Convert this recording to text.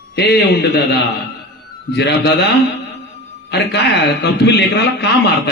ए उंट दादा, जिराफ दादा, अरे काय का तुम्ही लेकराला का मारताय?